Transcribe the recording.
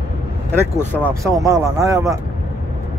Rekao sam vam, samo mala najava.